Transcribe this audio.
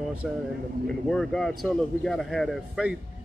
What I'm saying? And the word God tell us we got to have that faith.